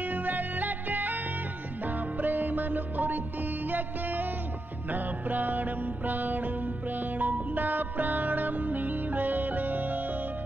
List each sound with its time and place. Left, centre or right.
0.1 s music: right
2.2 s music: right